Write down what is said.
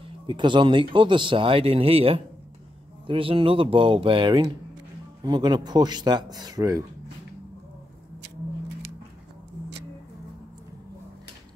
Because on the other side in here, there is another ball bearing, and we're going to push that through.